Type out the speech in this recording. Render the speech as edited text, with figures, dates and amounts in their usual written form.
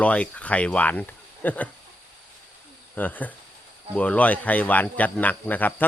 ลอยไข่หวาน บัวลอยไข่หวานจัดหนักนะครับ